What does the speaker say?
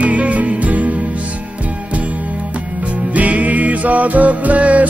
These are the blessings.